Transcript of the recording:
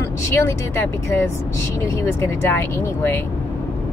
She only did that because she knew he was going to die anyway.